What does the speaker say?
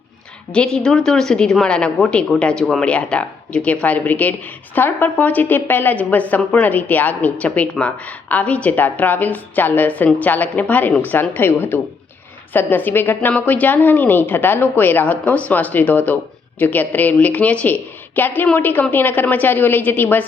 જેથી દૂર દૂર સુધી ધુમાડાના ગોટે ગોટા જોવા મળ્યા હતા. જોકે ફાયર બ્રિગેડ સ્થળ પર પહોંચે તે પહેલાં જ બસ સંપૂર્ણ રીતે આગની ચપેટમાં આવી જતા ટ્રાવેલ્સ સંચાલકને ભારે નુકસાન થયું હતું. સદનસીબે ઘટનામાં કોઈ જાનહાનિ નહીં થતાં લોકોએ રાહતનો શ્વાસ લીધો હતો. જોકે અત્રે ઉલ્લેખનીય છે કે આટલી મોટી કંપનીના કર્મચારીઓ લઈ જતી બસ.